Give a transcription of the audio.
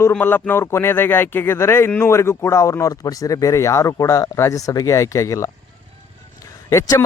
ಮಲ್ಲಪ್ಪನವರು ಕೊನೆಯದಾಗಿ ಆಯ್ಕೆಯಾಗಿದ್ದಾರೆ. ಇನ್ನೂವರೆಗೂ ಕೂಡ ಅವ್ರನ್ನ ಹೊರತುಪಡಿಸಿದರೆ ಬೇರೆ ಯಾರೂ ಕೂಡ ರಾಜ್ಯಸಭೆಗೆ ಆಯ್ಕೆಯಾಗಿಲ್ಲ. ಎಚ್.ಎಂ.